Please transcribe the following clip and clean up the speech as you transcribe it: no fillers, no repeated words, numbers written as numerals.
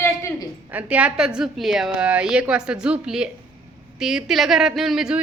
आणि ती आता झोपली, 1 वाजता झोपली ती. तिला घरात नेऊन मी.